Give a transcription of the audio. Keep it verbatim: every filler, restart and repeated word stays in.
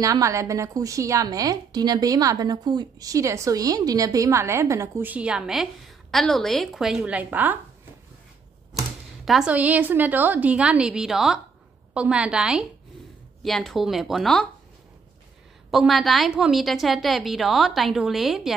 နားမှာလည်းဘယ်နှခုရှိရမယ်ဒီနဘေးမှာဘယ်နှခုရှိတယ်ဆိုရင်ဒီနဘေးမှာလည်းဘယ်နှခုရှိရမယ်အဲ့လိုလေးခွဲယူလိုက်ပါ။ဒါဆိုရင်ဆုမြတ်တို့ဒီကနေပြီးတော့ပုံမှန်တိုင်းပြန်ထိုးမယ်ပေါ့နော်။ပုံမှန်တိုင်းဖော့မီတစ်ချက်တက်ပြီးတော့တိုင်တိုလေးပြန်